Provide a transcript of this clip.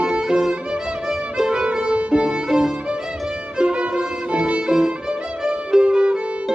(no speech)